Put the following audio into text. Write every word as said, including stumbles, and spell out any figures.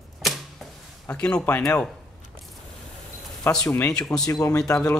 Aqui no painel, facilmente eu consigo aumentar a velocidade.